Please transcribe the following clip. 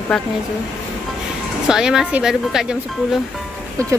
Parknya tuh. Soalnya masih baru buka jam 10. Aku coba.